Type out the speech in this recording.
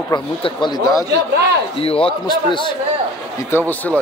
Muita qualidade e ótimos preços. Então você lá.